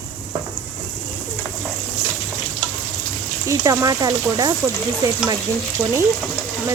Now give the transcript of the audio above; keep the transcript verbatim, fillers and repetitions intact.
ఈ టమాటాలు కూడా కొద్దిసేపు మగ్గించుకొని.